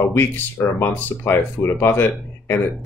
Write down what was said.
a week's or a month's supply of food above it, and it